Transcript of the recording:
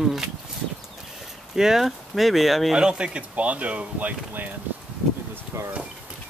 Yeah, maybe. I mean, I don't think it's Bondo-like land in this car.